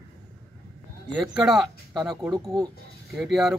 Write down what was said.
ఎక్కడ తన కొడుకు కేటీఆర్.